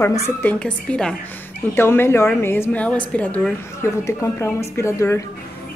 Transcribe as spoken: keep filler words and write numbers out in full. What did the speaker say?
Forma, você tem que aspirar. Então, o melhor mesmo é o aspirador. Eu vou ter que comprar um aspirador.